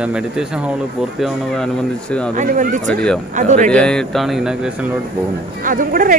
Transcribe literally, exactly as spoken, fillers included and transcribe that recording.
Meditation hall പൂർത്തിയാവുന്നതനുബന്ധിച്ച് അത് അനുബന്ധിച്ച് റെഡിയാവും. റെഡിയായിട്ടാണ് ഇനാഗ്രേഷനിലോട്ട് പോകുന്നത്. അതും കൂടെ.